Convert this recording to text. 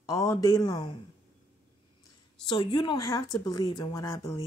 All day long. So you don't have to believe in what I believe.